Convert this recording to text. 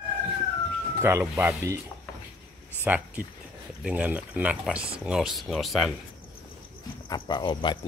Kalau babi sakit dengan napas ngos-ngosan, apa obatnya?